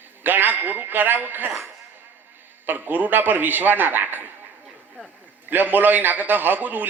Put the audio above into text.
ઘણા ગુરુ કરાવું ખરા, પણ ગુરુના પર વિશ્વાસ ના રાખે. એટલે બોલો, એ ના કરતા હગું જ.